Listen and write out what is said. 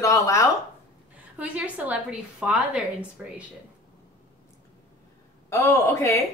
It all out. Who's your celebrity father inspiration? Oh, okay.